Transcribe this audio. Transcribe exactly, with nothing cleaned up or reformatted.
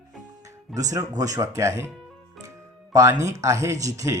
दुसरं घोषवाक्य आहे, पाणी आहे जिथे.